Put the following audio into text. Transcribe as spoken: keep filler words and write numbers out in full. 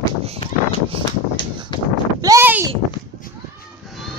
Play!